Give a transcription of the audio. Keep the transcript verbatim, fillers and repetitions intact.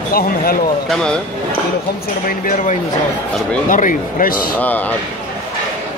طعم حلو. كم هذا؟ كيلو خمسة وأربعين ب أربعين. أربعين؟ طري fresh. آه, آه عارف.